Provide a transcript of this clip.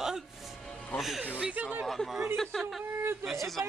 Months. 42 Because I'm pretty sure that if I